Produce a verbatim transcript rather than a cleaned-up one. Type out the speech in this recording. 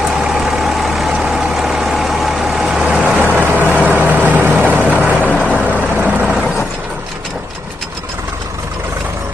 (no speech)